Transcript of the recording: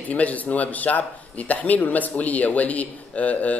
في مجلس نواب الشعب لتحميل المسؤولية.